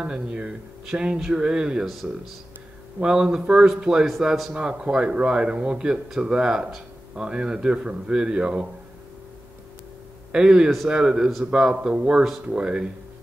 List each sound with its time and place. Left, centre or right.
0.0 s a man's voice: centre
3.0 s a man's voice: centre
10.3 s a man's voice: centre